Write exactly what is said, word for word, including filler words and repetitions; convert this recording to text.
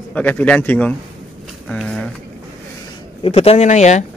Oke, pilihan bingung. Nah. Ini botolnya nang ya.